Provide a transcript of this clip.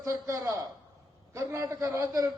ಸರ್ಕಾರ ಕರ್ನಾಟಕ ರಾಜ್ಯದಲ್ಲಿ.